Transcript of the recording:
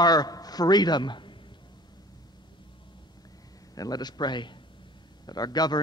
Our freedom. And let us pray that our governor